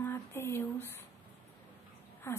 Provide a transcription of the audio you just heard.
Adeus.